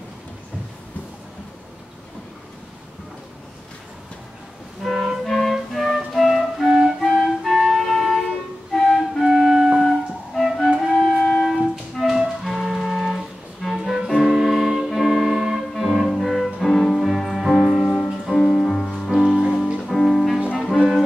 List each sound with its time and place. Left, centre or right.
4.8 s music: centre
8.9 s flute: centre
9.8 s music: centre
13.9 s clarinet: centre
15.8 s music: centre
17.7 s music: left
18.2 s music: centre